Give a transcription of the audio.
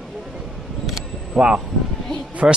Wow. First.